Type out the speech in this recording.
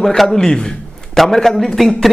Mercado Livre. Tá? O Mercado Livre tem